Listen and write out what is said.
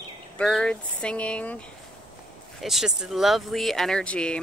Birds singing. It's just a lovely energy.